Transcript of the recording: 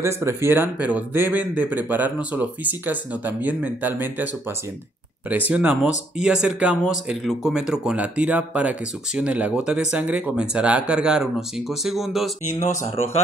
Ustedes prefieran, pero deben de preparar no solo física, sino también mentalmente a su paciente. Presionamos y acercamos el glucómetro con la tira para que succione la gota de sangre. Comenzará a cargar unos 5 segundos y nos arroja.